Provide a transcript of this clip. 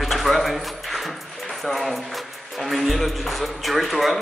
Curitibano aí. Então, um menino de 8 anos.